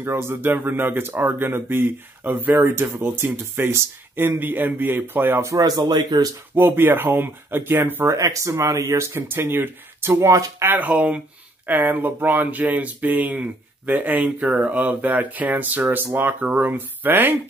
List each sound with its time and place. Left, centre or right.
0.0 s speech: right
5.9 s speech: right
6.5 s speech: right
8.2 s speech: right